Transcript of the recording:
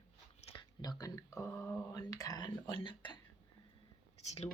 ดอกอ่อนๆ ขาอ่อนๆ นะคะ สิล